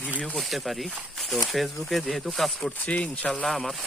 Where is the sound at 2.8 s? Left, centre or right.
Left.